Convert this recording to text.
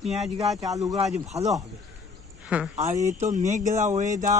পেঁয়াজ গাছ, আলু গাছ ভালো হবে। আর এ তো মেঘলা ওয়েদার।